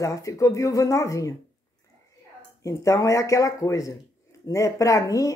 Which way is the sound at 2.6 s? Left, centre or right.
Left.